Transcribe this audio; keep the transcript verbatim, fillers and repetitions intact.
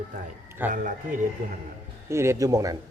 ใต้ ครับ นั่นล่ะที่เด็ดอยู่หั่นล่ะ ที่เด็ดอยู่หม่องนั้น